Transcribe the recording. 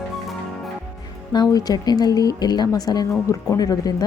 ನಾವು ಈ ಚಟ್ನಿನಲ್ಲಿ ಎಲ್ಲ ಮಸಾಲೆನೂ ಹುರ್ಕೊಂಡಿರೋದ್ರಿಂದ.